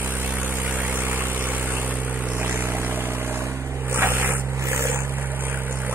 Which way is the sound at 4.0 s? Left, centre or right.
Right.